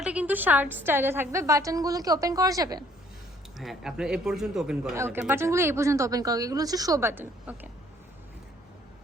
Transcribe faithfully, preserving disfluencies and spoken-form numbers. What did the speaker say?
এটা কিন্তু শার্ট স্টাইলে থাকবে। বাটনগুলো কি ওপেন করা যাবে? হ্যাঁ, আপনার এ পর্যন্ত ওপেন করা যাবে। ওকে, বাটনগুলো এই পর্যন্ত ওপেন করা। এগুলো হচ্ছে শো বাটন। ওকে।